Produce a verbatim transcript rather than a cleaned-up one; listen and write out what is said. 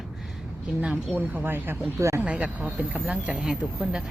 กินน้ำอุ่นเข้าไว้ค่ะเพื่อนๆไหนก็ขอเป็นกำลังใจให้ทุกคนนะคะ